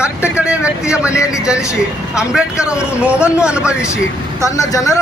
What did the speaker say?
ಕಟ್ಟ ಕಡೆ ವ್ಯಕ್ತಿಯ ಮನೆಯಲ್ಲಿ ಜನಿಸಿ ಅಂಬೇಡ್ಕರ್ ಅವರು ನೋವನ್ನು ಅನುಭವಿಸಿ ತನ್ನ ಜನರ.